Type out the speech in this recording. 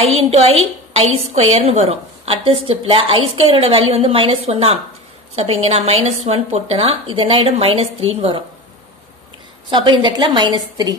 I into I, I ஸ்கொயர்னு வரும். அடுத்த ஸ்டெப்ல ஐ ஸ்கொயரோட வேல்யூ வந்து -1. ஸோ அப்போ இங்க நான் -1 போட்டேன்னா இது என்ன ஆயிடும்? -3ன்னு வரும். ஸோ அப்போ இந்த இடத்துல -3.